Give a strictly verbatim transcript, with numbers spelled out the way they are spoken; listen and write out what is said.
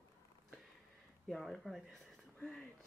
Y'all, you're probably like, this is too much.